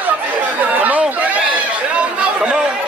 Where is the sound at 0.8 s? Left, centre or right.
Right.